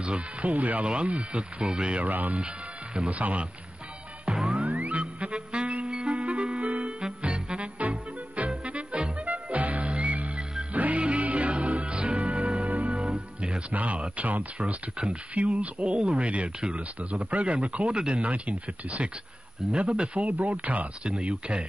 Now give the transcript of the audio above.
Have pulled the other one that will be around in the summer. Yes, now a chance for us to confuse all the Radio 2 listeners with a program recorded in 1956 and never before broadcast in the UK.